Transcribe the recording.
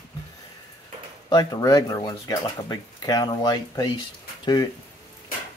I think the regular one's got like a big counterweight piece to it.